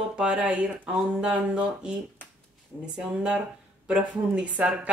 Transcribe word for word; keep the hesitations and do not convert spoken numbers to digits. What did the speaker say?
Para ir ahondando y en ese ahondar profundizar.